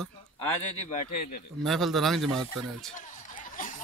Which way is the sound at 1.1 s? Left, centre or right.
Left.